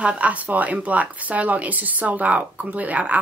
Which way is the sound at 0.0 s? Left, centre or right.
Right.